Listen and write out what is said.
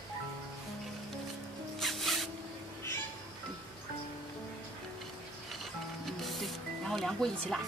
对，然后两个一起拉。